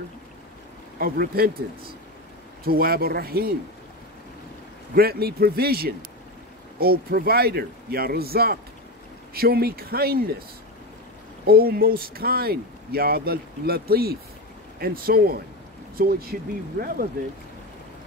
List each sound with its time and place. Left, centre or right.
0.9 s speech: right
4.9 s speech: right
11.4 s speech: right